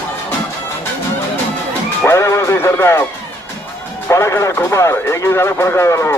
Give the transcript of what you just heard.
வைரகுளத்தை சேர்ந்த பழக்கடை குமார் எங்கிருந்தாலும் பழக்க.